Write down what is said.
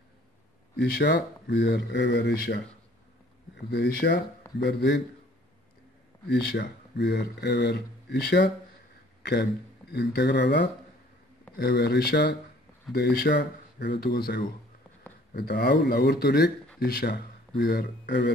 Ixa bider e ber ixa d ixa berdin ixa bider e ber ixa ken integrala e ber ixa d ixa geratuko zaigu. Eta hau laburturik ixa bider e ber.